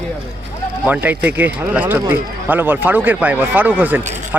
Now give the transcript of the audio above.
মন্টাই থেকে লাস্ট অব্দি ভালো বল, ফারুকের পায়ে বল, ফারুক হোসেন।